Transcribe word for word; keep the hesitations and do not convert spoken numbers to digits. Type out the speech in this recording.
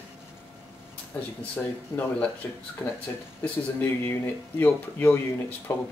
As you can see, no electrics connected. This is a new unit. Your, your unit is probably